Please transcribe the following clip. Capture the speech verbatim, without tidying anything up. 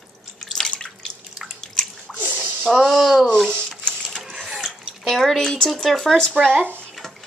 Oh, they already took their first breath.